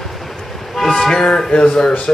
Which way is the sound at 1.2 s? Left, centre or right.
Left.